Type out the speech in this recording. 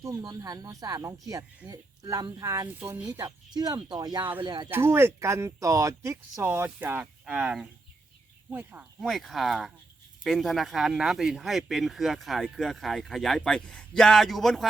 ชุ่มนนหันนนสะอาดหนองเขียดนี่ลำธารตัวนี้จะเชื่อมต่อยาวไปเลยค่ะอาจารย์ ช่วยกันต่อจิ๊กซอว์จากอ่าง ห้วยขา ห้วยคา เป็นธนาคารน้ำใต้ดินให้เป็นเครือข่ายเครือข่ายขยายไป อย่าอยู่บนความ